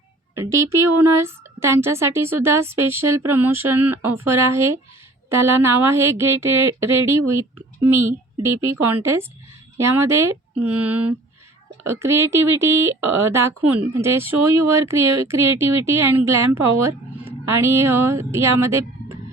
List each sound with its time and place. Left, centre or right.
0.3 s speech: centre